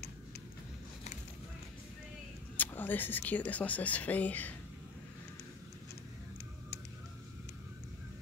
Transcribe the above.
Oh, this is cute. This one says Faith.